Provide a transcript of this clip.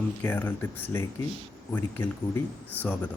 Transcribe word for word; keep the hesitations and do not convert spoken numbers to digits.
കേരള ടിപ്സിലേക്ക് ഒരിക്കൽ കൂടി സ്വാഗതം.